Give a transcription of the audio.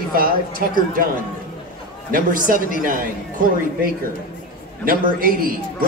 5, Tucker Dunn. Number 79, Corey Baker. Number 80,